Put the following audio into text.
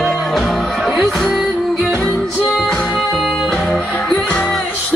Yüzün gülünce güneş.